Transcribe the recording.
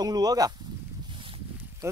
Lúa kìa.